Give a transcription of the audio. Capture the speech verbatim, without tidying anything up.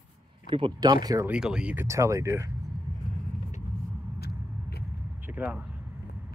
People dump here illegally. You could tell they do. Check it out.